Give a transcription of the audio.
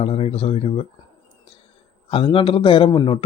കാണാനായിട്ട് സാധിക്കുന്നത്. അതും കണ്ടിട്ട് നേരെ മുന്നോട്ട്.